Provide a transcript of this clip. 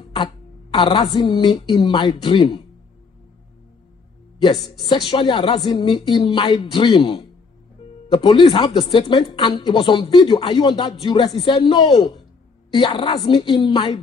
Harassing me in my dream. Yes, sexually harassing me in my dream. The police have the statement and it was on video. Are you under duress? He said, no. He harassed me in my